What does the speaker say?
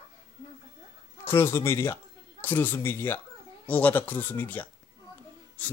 クロスメディア、クロスメディア、大型クロスメディア。